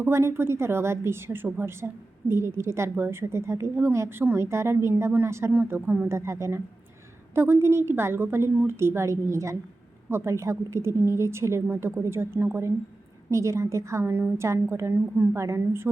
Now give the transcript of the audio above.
ভগবানের প্রতি তার অগাধ বিশ্বাস ও ভরসা। ধীরে ধীরে তার বয়স হতে থাকে এবং একসময় তার আর বৃন্দাবন আসার মতো ক্ষমতা থাকে না। তখন তিনি একটি বালগোপালের মূর্তি বাড়ি নিয়ে যান। গোপাল ঠাকুরকে তিনি নিজের ছেলের মতো করে যত্ন করেন। নিজের হাতে খাওয়ানো, চান করানো, ঘুম পাড়ানো।